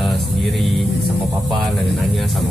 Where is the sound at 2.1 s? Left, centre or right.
Centre.